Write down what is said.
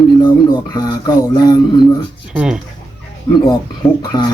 ที่เรามันออกหาเก้าล่างมันว่า มันออกหกหา